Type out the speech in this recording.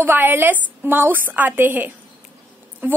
Wireless mouse आते हैं।